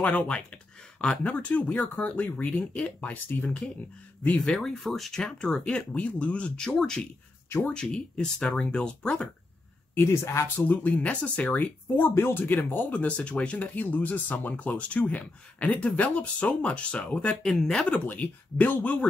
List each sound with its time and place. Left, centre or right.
0.0 s speech: centre
4.4 s speech: centre
9.9 s speech: left
10.6 s speech: left; by 17.8 s centre
17.8 s speech: centre